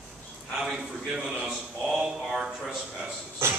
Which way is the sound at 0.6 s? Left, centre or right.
Centre.